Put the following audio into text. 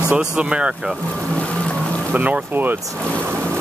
So this is America, the North Woods.